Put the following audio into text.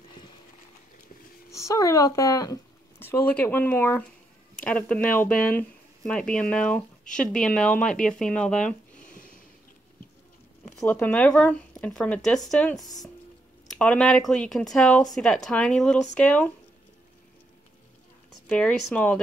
Sorry about that. So we'll look at one more out of the male bin. Might be a male. Should be a male. Might be a female though. Flip him over, and from a distance, automatically you can tell, see that tiny little scale? It's very small.